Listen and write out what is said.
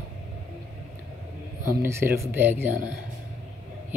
हमने सिर्फ बैक जाना है।